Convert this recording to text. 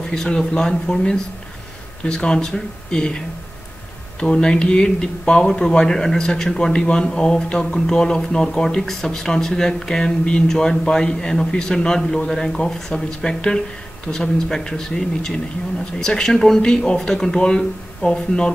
Officer of law enforcement, तो इसका answer A है। तो 98, the power provided under section 21 of the Control of Narcotics Substances Act can be enjoyed by an officer not below the rank of sub inspector, तो sub inspector से नीचे नहीं होना चाहिए। Section 20 of the Control of